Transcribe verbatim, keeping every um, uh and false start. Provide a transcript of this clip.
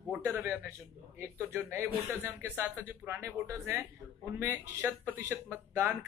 Voter awareness, एक तो जो नए वोटर्स हैं उनके साथ साथ जो पुराने वोटर्स हैं उनमें शत प्रतिशत मतदान।